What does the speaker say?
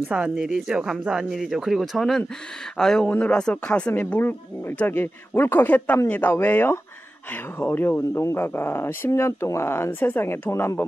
감사한 일이죠. 감사한 일이죠. 그리고 저는 아유 오늘 와서 가슴이 울컥했답니다. 왜요? 아유 어려운 농가가 10년 동안 세상에 돈 한 번.